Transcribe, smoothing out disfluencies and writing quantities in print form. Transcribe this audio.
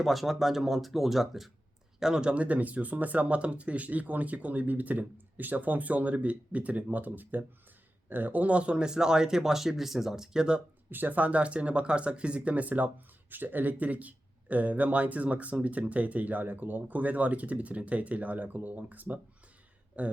Başlamak bence mantıklı olacaktır. Yani hocam ne demek istiyorsun? Mesela matematikte işte ilk 12 konuyu bir bitirin. İşte fonksiyonları bir bitirin matematikte. Ondan sonra mesela AYT'ye başlayabilirsiniz artık. Ya da işte fen derslerine bakarsak fizikte mesela işte elektrik ve manyetizma kısmını bitirin TYT ile alakalı olan. Kuvvet ve hareketi bitirin TYT ile alakalı olan kısmı.